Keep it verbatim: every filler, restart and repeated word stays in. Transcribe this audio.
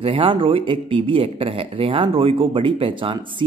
रेहान रॉय एक TV actor है। रेहान रॉय को बड़ी पहचान।